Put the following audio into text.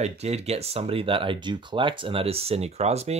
I did get somebody that I do collect, and that is Sidney Crosby.